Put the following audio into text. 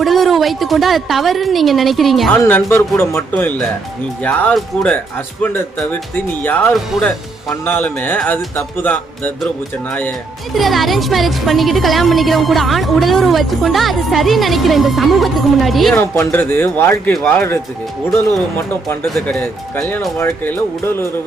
உடலுறவு வைத்துக் கொண்டு அது தவறுன்னு நீங்க நினைக்கிறீங்க. ஆண் நண்பர் கூட மட்டும் இல்ல, நீ யார் கூட ஹஸ்பண்டை தவிர்த்து நீ யார் கூட பண்ணாலுமே அது தப்பு தான். தத்ர பூச்ச நாயே. தெரியாத அரேஞ்ச் மேரேஜ் பண்ணிக்கிட்டு கல்யாணம் பண்ணிக்கிறவங்க கூட ஆண் உடலுறவு வச்சுக்கொண்டா அது சரின்னு நினைக்கிறேன் இந்த சமூகத்துக்கு முன்னாடி. கல்யாணம் பண்றது வாழ்க்கை வாழறதுக்கு, உடல் உறவு மட்டும் பண்றது கிடையாது. கல்யாண வாழ்க்கையில உடல் உறவு.